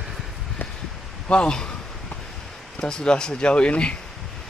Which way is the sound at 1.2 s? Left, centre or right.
Left.